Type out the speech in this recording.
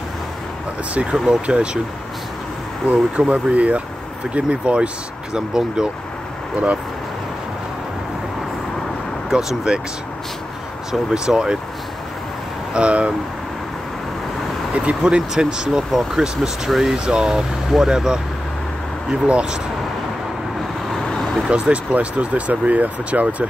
At a secret location where we come every year. Forgive me voice, because I'm bunged up, but I've got some Vicks, so it'll be sorted. If you put in tinsel up or Christmas trees or whatever, you've lost, because this place does this every year for charity.